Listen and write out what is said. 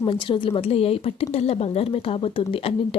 మంచి రోజులు మొదలయ్యాయి. పట్టిందల్లా బంగారమే కాబోతుంది. అన్నింటి.